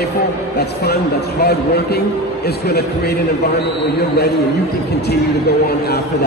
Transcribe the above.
That's fun, that's hardworking, is going to create an environment where you're ready and you can continue to go on after that.